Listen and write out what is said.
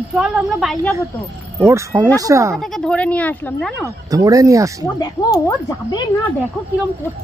চল আমরা বাড়ি যাবো তো। ওর সমস্যা। কোথা থেকে ধরে নিয়ে আসলাম জানো? ধরে নিয়ে আসলাম। ও দেখো, ও যাবে না, দেখো কিরকম করছে।